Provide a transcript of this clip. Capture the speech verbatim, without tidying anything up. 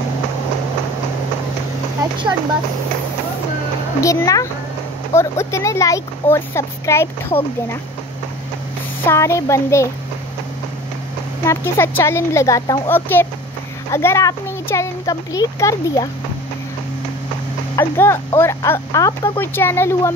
Headshot बस गिरना और उतने लाइक और सब्सक्राइब ठोक देना सारे बंदे। मैं आपके साथ चैलेंज लगाता हूँ। ओके, अगर आपने ये चैलेंज कंप्लीट कर दिया अगर और आ, आपका कोई चैनल हुआ।